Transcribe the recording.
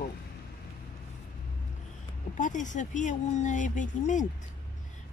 Poate să fie un eveniment.